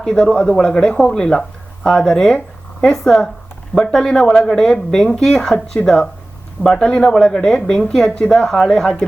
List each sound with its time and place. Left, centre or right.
0.0 s speech: centre